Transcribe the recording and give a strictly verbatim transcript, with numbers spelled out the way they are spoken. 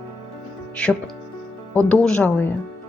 Щоб одужали.